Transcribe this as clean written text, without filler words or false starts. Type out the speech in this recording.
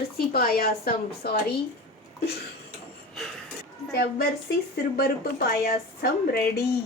அரிசி பாயாசம், சாரி, ஜவ்வரிசி சிறுபருப்பு பாயாசம் ரெடி.